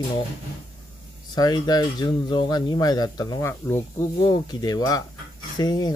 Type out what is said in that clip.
の最大純増が2枚だったのが、6号機では制限。